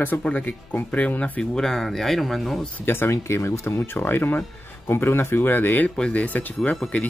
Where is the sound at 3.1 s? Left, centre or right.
Left.